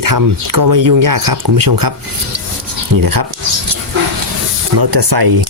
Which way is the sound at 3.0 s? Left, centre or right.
Right.